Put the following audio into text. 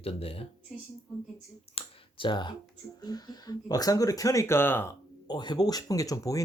있던데. 최신 콘텐츠. 자, 막상 그래 켜니까 해보고 싶은 게 좀 보이네.